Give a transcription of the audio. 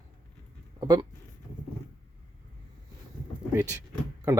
അപ്പം വെയിറ്റ്, കണ്ട.